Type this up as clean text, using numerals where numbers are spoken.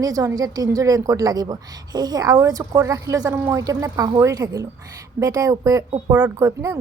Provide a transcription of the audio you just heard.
তিনিজন, এতিয়া তিনিযোৰ ৰেইনকোট লাগিব। সেয়েহে আৰু এযোৰ ক'ত ৰাখিলোঁ জানো, মই এতিয়া মানে পাহৰি থাকিলোঁ। বেটাই ওপৰত গৈ পিনে।